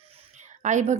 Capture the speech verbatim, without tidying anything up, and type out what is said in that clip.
आई.